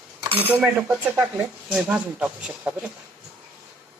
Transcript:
मी tomato कच्चे टाकले, तुम्ही भाजून टाकू शकता बरं का.